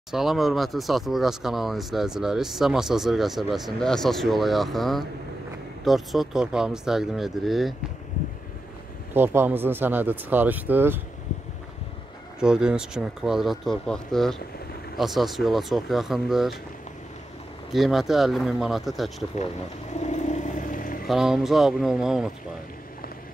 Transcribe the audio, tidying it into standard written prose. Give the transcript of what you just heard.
Salam hörmətli Satılıq Az kanalının izləyiciləri. Sizə Masazır qəsəbəsində əsas yola yaxın 4 sot torpağımızı təqdim edirik. Torpağımızın sənədi çıxarışdır. Gördüyünüz kimi kvadrat torpaqdır. Əsas yola çox yaxındır. Qiyməti 50 min manata təklif olunur. Kanalımıza abunə olmağı unutmayın.